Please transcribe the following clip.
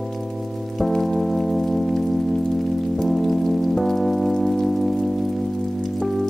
(no speech)